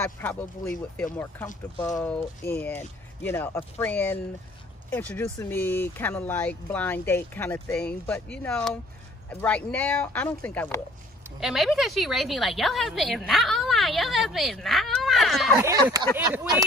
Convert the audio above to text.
I probably would feel more comfortable in, you know, a friend introducing me, kind of like blind date kind of thing. But, you know, right now, I don't think I would. And maybe because she raised me like, your husband is not online. Your husband is not online. If we